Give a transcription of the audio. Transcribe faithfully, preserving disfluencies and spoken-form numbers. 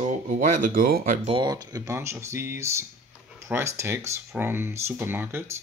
So a while ago I bought a bunch of these price tags from supermarkets.